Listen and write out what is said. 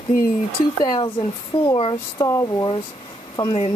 The 2004 Star Wars from the